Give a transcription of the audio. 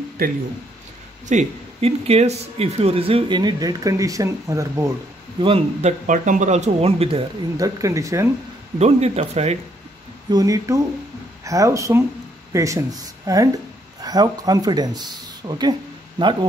Tell you. See, in case if you receive any dead condition motherboard, even that part number also won't be there. In that condition, don't get afraid. You need to have some patience and have confidence. Okay, not.